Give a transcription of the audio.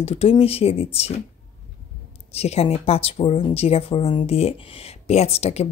দুটোই মিশিয়ে দিচ্ছি। সেখানে পাঁচফোড়ন, জিরা ফোড়ন দিয়ে পেঁয়াজটাকে।